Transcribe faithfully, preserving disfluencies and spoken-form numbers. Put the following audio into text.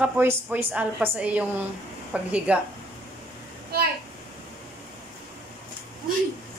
Pois-pois alpa sa iyong paghiga. Hoy! Uy!